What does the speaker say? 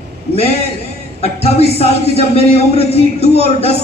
मैं 28 साल की जब मेरी उम्र थी, डू और डस।